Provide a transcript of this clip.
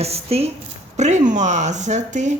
Примазати.